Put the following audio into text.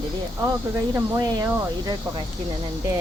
그거 이름 뭐예요? 이럴 것 같기는 한데.